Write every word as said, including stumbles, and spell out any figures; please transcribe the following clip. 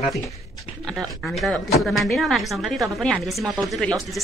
अन्त हामी त अब त्यस्तो त मान्दैन माघे सङ्क्रान्ति, तर पनि हामीले चाहिँ मताउनु चाहिँ फेरि अस्ति चाहिँ।